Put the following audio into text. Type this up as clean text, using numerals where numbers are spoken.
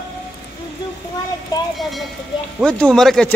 Widu maraka.